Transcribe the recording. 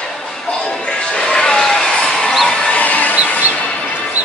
Always.